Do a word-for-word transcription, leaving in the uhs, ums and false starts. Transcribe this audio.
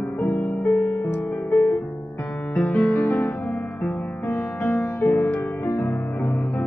(no speech)